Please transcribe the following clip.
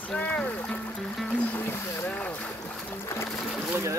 Sir. Check that out. Look at